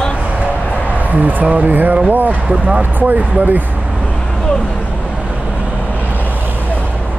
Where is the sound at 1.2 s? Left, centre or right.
Right.